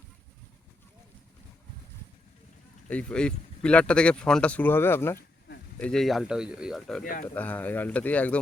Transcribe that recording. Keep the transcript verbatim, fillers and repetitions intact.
এই এই পিলারটা থেকে ফ্রন্টটা শুরু হবে আপনার। এই যে এই আলটা, ওই যে ওই আলটা, হ্যাঁ, এই আলটা দিয়ে একদম।